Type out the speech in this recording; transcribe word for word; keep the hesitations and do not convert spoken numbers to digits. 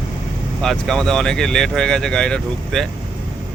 আজকে আমাদের অনেকেই লেট হয়ে গেছে গাড়িটা ঢুকতে।